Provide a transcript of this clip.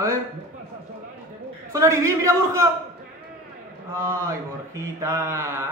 A ver. Solari, bien, mira Borja. Ay, Borjita.